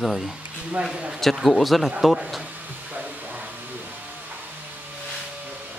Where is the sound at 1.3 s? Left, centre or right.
Centre.